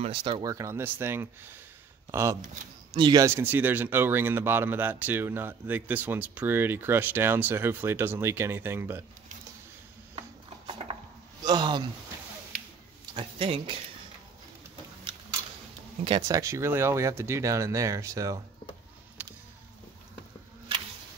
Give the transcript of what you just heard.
I'm going to start working on this thing. You guys can see there's an O-ring in the bottom of that too. Not like this one's pretty crushed down, so hopefully it doesn't leak anything, but I think that's actually really all we have to do down in there. So.